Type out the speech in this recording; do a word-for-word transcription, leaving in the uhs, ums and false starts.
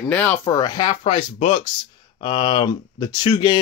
Now for half price books, um, the two games.